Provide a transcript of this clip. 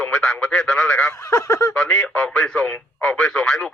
ส่งไปต่างประเทศตอนนั้นแหละครับ ตอนนี้ออกไปส่งให้ลูก